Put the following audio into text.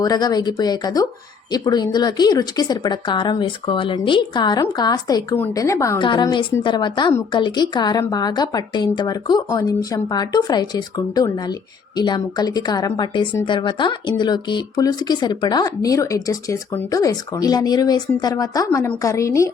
దోరగా వేగిపోయాయి కదా. ఇప్పుడు ఇందులోకి రుచికి సరిపడా కారం వేసుకోవాలండి. కారం కాస్త ఎక్కువ ఉంటేనే బాగుంటుంది. కారం వేసిన తర్వాత ముక్కలకి కారం బాగా పట్టేంత వరకు ఓ నిమిషం పాటు ఫ్రై చేసుకుంటూ ఉండాలి. ఇలా ముక్కలకి కారం పట్టేసిన తర్వాత ఇందులోకి పులుసుకి సరిపడా నీరు అడ్జస్ట్ చేసుకుంటూ వేసుకోండి. ఇలా నీరు వేసిన తర్వాత మనం కర్రీని